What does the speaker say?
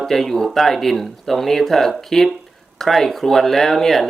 จะอยู่ใต้ดิน ตรงนี้ถ้าคิดใคร่ครวญแล้วเนี่ย